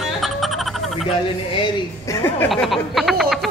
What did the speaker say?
Regalo ni Eric. Oo.